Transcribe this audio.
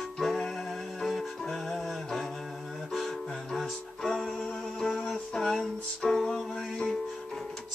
Earth and sky.